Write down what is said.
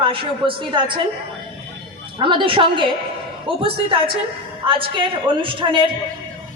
পাশে উপস্থিত আছেন। আমাদের সঙ্গে উপস্থিত আছেন আজকের অনুষ্ঠানের।